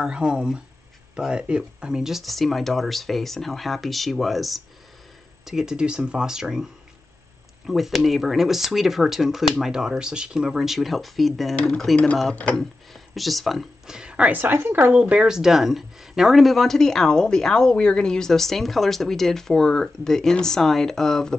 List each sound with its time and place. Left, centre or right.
0.0 s speech: centre
11.5 s speech: centre
12.5 s speech: centre
14.3 s a woman's voice: right
15.0 s speech: centre